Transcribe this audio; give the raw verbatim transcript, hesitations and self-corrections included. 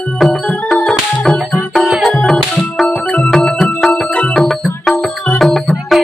என்னங்க?